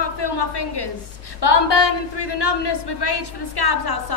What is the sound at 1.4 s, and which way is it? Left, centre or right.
A woman's voice, left.